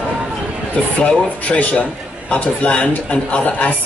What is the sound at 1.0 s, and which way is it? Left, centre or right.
Speech, left.